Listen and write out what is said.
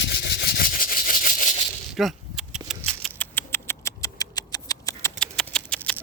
Gel.